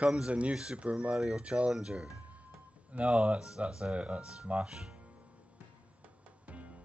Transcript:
Comes a new Super Mario Challenger. No, that's Smash.